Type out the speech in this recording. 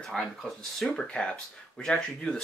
Time because the supercaps, which actually do the